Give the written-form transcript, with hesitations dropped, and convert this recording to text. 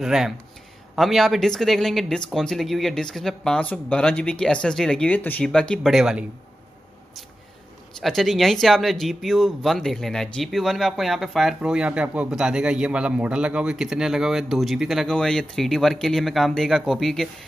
RAM. हम यहाँ पे डिस्क देख लेंगे, डिस्क कौन सी लगी हुई है। डिस्क इसमें 512 GB की SSD लगी हुई है, तोशिबा की बड़े वाली। अच्छा जी, यहीं से आपने GPU 1 देख लेना है। GPU 1 में आपको यहाँ पे फायर प्रो यहाँ पे आपको बता देगा ये वाला मॉडल लगा हुआ है, कितने लगा हुआ है, 2 GB का लगा हुआ है। ये 3D work के लिए हमें काम देगा, कॉपी के।